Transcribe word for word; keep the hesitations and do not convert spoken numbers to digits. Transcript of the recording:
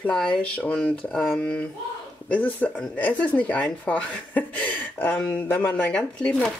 Fleisch und ähm, es ist, es ist nicht einfach. Ähm, wenn man sein ganzes Leben nach